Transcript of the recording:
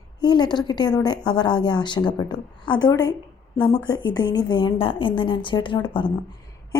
ഈ ലെറ്റർ കിട്ടിയതോടെ അവർ ആകെ ആശങ്കപ്പെട്ടു. അതോടെ നമുക്ക് ഇത് ഇനി വേണ്ട എന്ന് ഞാൻ ചേട്ടനോട് പറഞ്ഞു.